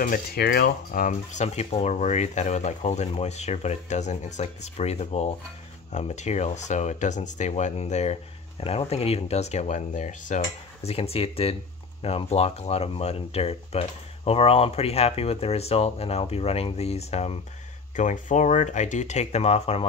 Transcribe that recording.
The material, some people were worried that it would like hold in moisture, but it doesn't. It's like this breathable material, so it doesn't stay wet in there, and I don't think it even does get wet in there. So as you can see, it did block a lot of mud and dirt, but overall I'm pretty happy with the result, and I'll be running these going forward. I do take them off when I'm